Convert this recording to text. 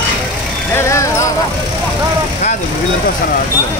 కాదు, వీళ్ళంతా వస్తున్నారు.